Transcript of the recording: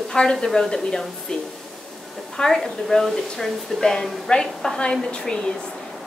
The part of the road that we don't see. The part of the road that turns the bend right behind the trees.